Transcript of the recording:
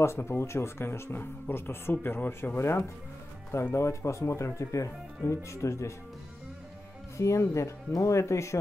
Классно получилось, конечно. Просто супер вообще вариант. Так, давайте посмотрим теперь. Видите, что здесь? Фендер. Ну, это еще.